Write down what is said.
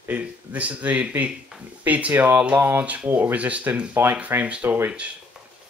This is the BTR large water resistant bike frame storage.